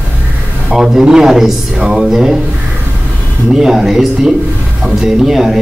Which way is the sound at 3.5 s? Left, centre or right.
Centre.